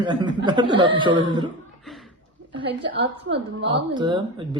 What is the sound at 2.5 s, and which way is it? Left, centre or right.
A man's voice, centre.